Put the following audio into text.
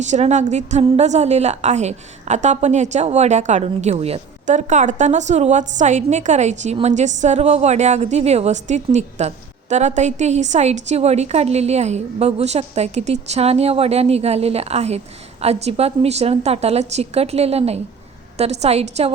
मिश्रण अगदी थंड झालेलं आहे. आता आपण याच्या वड्या काढून घेऊयात. तर काढताना सुरुवात साईडने करायची, म्हणजे सर्व वड्या अगदी व्यवस्थित निघतात. तर आता इथे ही साईडची वडी काढलेली आहे. बघू शकताय किती छान या वड्या निघालेल्या आहेत. अजिबात मिश्रण ताटाला चिकटलेलं नाही. तर साईडच्या